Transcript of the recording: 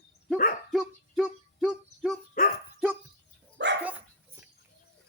Chup, chup, chup, chup, chup, chup, chup.